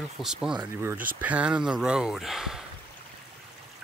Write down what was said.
Beautiful spot. We were just panning the road.